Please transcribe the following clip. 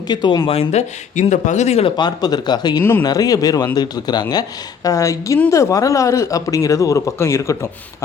முக்கியத்துவம் வாய்ந்த இந்த பகுதிகளை பார்ப்பதற்காக இன்னும் நிறைய பேர் வந்துகிட்டு இருக்கிறாங்க. இந்த வரலாறு அப்படிங்கிறது ஒரு பக்கம் இருக்கட்டும்.